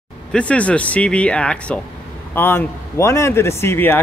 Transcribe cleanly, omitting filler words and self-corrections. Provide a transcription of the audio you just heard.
This is a CV axle. On one end of the CV